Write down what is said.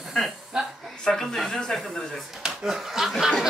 Sakın da yüzünü sakındıracaksın.